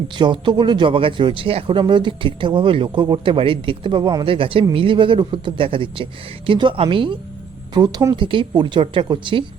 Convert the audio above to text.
যতগুলো জবা গাছ রয়েছে এখন আমরা যদি ঠিকঠাকভাবে লক্ষ্য করতে পারি, দেখতে পাবো আমাদের গাছে মিলিবাগের উপদ্রব দেখা দিচ্ছে। কিন্তু আমি প্রথম থেকেই পরিচর্যা করছি।